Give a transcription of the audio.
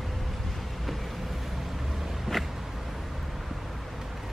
(no speech)